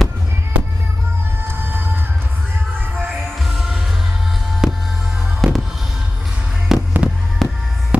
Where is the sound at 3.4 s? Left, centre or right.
Centre.